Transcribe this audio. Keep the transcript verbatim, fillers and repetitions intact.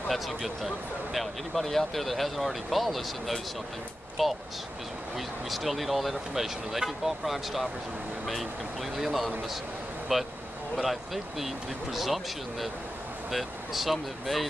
That's a good thing. Now, anybody out there that hasn't already called us and knows something, call us, because we, we still need all that information. And they can call Crime Stoppers and remain completely anonymous. But, but I think the, the presumption that, that some have made.